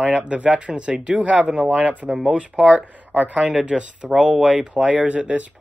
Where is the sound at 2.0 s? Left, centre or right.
Right.